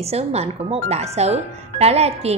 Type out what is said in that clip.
Sứ mệnh của một đại sứ, đó là truyền.